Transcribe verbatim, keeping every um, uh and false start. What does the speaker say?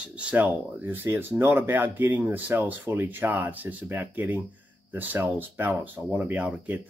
Cell. You see, it's not about getting the cells fully charged, it's about getting the cells balanced. I want to be able to get